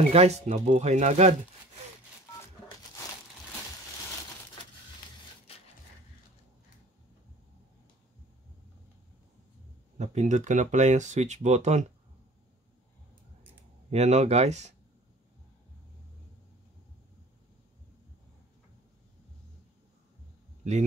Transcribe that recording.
Guys, nabuhay na agad. Napindot ko na pala yung switch button. Yan o guys.